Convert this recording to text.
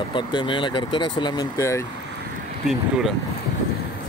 La parte de medio de la carretera solamente hay pintura.